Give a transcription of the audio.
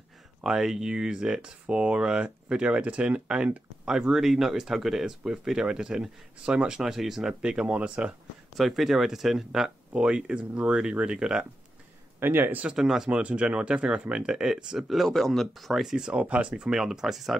I use it for video editing, and I've really noticed how good it is with video editing. So much nicer using a bigger monitor. So video editing, that boy is really, really good at. And yeah, it's just a nice monitor in general. I definitely recommend it. It's a little bit on the pricey side, or personally for me on the pricey side.